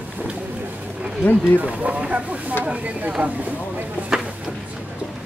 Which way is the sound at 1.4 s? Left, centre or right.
Right.